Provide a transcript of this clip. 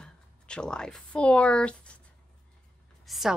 July 4th.